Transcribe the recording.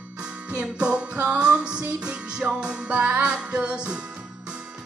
Kinfolk come see Big Jean by dozen.